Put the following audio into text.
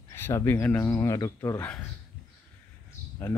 Sabi nga ng mga doktor, ano,